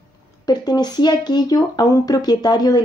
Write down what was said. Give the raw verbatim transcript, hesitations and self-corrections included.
Pertenecía aquello a un propietario de.